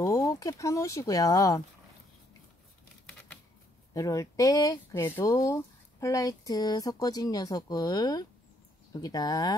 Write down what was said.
이렇게 파놓으시고요. 이럴 때 그래도 펄라이트 섞어진 녀석을 여기다